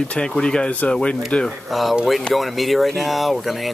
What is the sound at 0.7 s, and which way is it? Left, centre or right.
Speech, left.